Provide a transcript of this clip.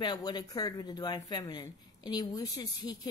About what occurred with the Divine Feminine, and he wishes he could.